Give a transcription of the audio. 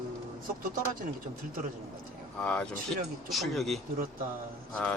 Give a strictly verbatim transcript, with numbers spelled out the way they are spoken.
속도 떨어지는 게 좀 덜 떨어지는 것 같아요. 아, 좀 출력이 조금 출력이 늘었다. 아.